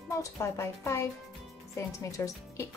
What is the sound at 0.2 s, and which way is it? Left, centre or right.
A woman's voice, left.